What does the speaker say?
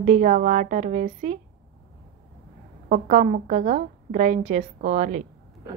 కొద్దిగా వాటర్ వేసి ఒక్క ముక్కగా గ్రైండ్ చేసుకోవాలి.